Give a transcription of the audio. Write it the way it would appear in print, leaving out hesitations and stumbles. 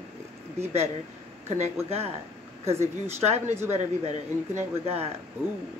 Be better. Connect with God. Because if you striving to do better, be better, and you connect with God, ooh.